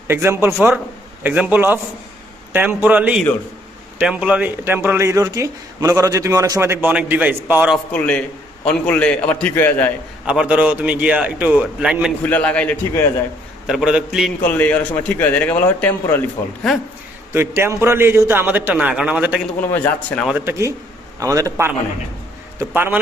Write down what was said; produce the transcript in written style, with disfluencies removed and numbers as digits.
Example of temporary error. Temporary error কি? মনে করো যে তুমি অনেক সময় দেখবে অনেক device power of করলে, অন করলে আবার ঠিক হয়ে যায়। আবার ধরো তুমি গিয়া একটু লাইনম্যান খুলে লাগাইলে ঠিক হয়ে যায়। তারপরে ধরো ক্লিন করলে অনেক সময় ঠিক হয়ে যায়। এটাকে বলা হয় টেম্পোরারি ফল্ট। হ্যাঁ, তো এই টেম্পোরারি যেহেতু আমাদেরটা না, কারণ আমাদেরটা কিন্তু কোনোভাবে যাচ্ছে না, আমাদেরটা কি? আমাদেরটা পার্মানেন্ট। তো পার্মানেন্ট।